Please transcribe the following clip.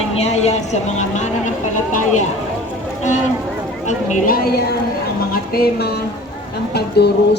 Anyaya sa mga mananampalataya na pagnilayan ang mga tema ng pagdurusa.